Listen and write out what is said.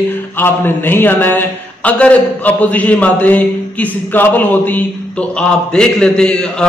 आपने नहीं आना है। अगर अपोजिशन जमातें किसी काबिल होती तो आप देख लेते।